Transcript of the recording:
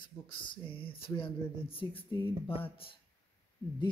Xbox 360, but